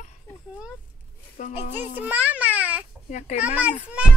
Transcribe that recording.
Bango. This is Mama. Yeah, kay Mama. Smell.